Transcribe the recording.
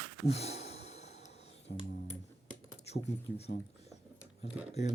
Uf. Tamam. Çok mutluyum şu an. Artık ayarım.